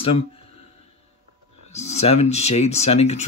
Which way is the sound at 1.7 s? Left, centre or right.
Left.